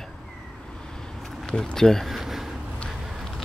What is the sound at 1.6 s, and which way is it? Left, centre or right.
Speech, centre.